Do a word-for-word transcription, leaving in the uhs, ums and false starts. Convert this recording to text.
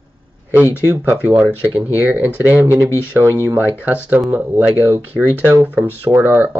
Hey YouTube, Puffy Water Chicken here, and today I'm going to be showing you my custom LEGO Kirito from Sword Art.